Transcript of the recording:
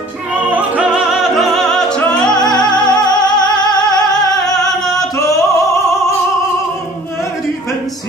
Muta d'accento e di pensiero.